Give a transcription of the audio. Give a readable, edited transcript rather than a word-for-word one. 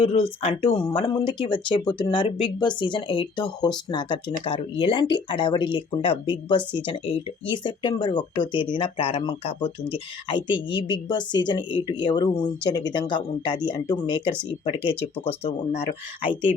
Rules అంటూ మన ముందుకి వచ్చేబోతున్నారు big boss season 8తో host Nagarjuna గారు. ఎలాంటి అడావడి లేకుండా big boss season 8 ఈ సెప్టెంబర్ 1వ తేదీన ప్రారంభం కాబోతుంది. అయితే ఈ big boss season 8 ఎవరు ఊహించని విధంగా ఉంటుంది అంటూ మేకర్స్ ఇప్పటికే చెప్పుకొస్తూ ఉన్నారు. అయితే.